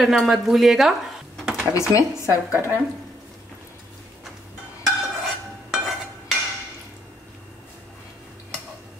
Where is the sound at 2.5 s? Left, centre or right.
Right.